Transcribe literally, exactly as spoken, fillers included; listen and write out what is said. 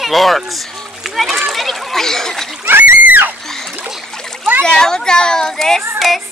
Lorix. Ready, ready, come on. Double, double, this, this.